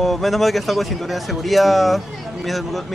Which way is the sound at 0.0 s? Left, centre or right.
Centre.